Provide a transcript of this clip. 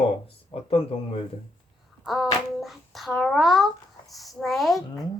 어떤 동물들? Turtle, snake,